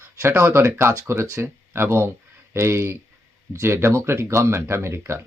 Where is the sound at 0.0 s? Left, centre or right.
Right.